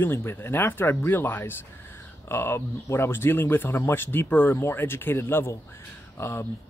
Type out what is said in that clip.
Dealing with. And after I realized what I was dealing with on a much deeper and more educated level,